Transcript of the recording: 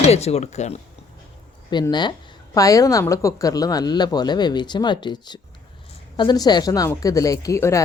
വെച്ച് കൊടുക്കുകയാണ്. പിന്നെ പയർ നമ്മൾ കുക്കറിൽ നല്ല പോലെ വേവിച്ച് മാറ്റി വെച്ചു. അതിന് ശേഷം നമുക്കിതിലേക്ക് ഒരു